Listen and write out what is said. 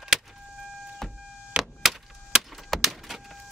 (no speech)